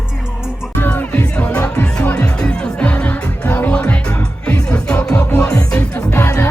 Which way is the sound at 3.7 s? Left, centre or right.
Centre.